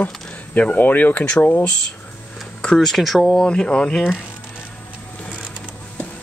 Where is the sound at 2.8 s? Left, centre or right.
Centre.